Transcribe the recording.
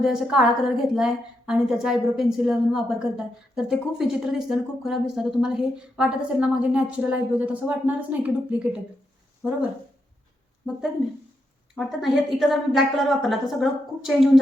असं काळा कलर घेतला आहे आणि त्याचा आयब्रो पेन्सिल म्हणून वापर करताय, तर ते खूप विचित्र दिसतं आणि खूप खराब दिसतं. तर तुम्हाला हे वाटत असेल ना माझे नॅचरल आयब्रोज आहेत, असं वाटणारच नाही की डुप्लिकेट आहेत, बरोबर? बघताय तुम्ही, वाटतात ना? हे इथं जर मी ब्लॅक कलर वापरला तर सगळं खूप चेंज होऊन.